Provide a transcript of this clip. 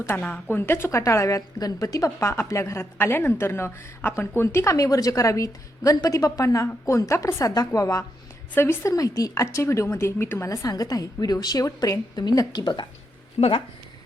होताना कोणत्या चुका टाळाव्यात, गणपती बाप्पा आपल्या घरात आल्यानंतरनं आपण कोणती कामे वर्ज्य करावीत, गणपती बाप्पांना कोणता प्रसाद दाखवावा, सविस्तर माहिती आजच्या व्हिडिओमध्ये मी तुम्हाला सांगत आहे. व्हिडिओ शेवटपर्यंत तुम्ही नक्की बघा. बघा.